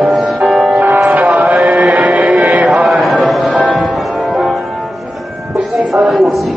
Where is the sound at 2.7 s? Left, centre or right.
Centre.